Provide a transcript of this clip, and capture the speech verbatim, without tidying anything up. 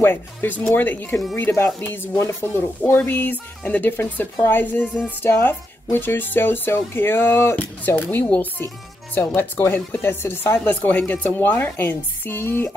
Anyway, there's more that you can read about these wonderful little Orbeez and the different surprises and stuff, which are so, so cute. So we will see. So let's go ahead and put that to the side. Let's go ahead and get some water and see.